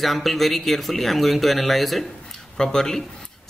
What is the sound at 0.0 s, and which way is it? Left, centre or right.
Speech, centre.